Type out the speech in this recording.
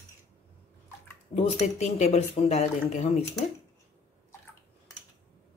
2 से 3 टेबलस्पून डाल देंगे हम इसमें।